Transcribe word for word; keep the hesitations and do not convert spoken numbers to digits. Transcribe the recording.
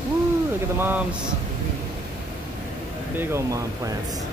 Woo, look at the moms. Big old mom plants.